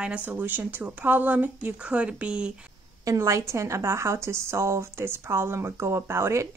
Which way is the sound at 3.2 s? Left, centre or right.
Right.